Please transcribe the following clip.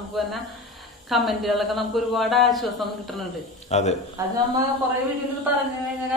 നമുക്ക് തന്നെ കമന്റുകളൊക്കെ നമുക്ക് ഒരുപാട് ആശ്വാസം കിട്ടുന്നുണ്ട്. അതെ, അത് നമ്മ കുറെ വീഡിയോയിൽ പറഞ്ഞു കഴിഞ്ഞ.